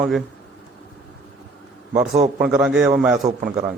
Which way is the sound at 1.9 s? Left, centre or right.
Right.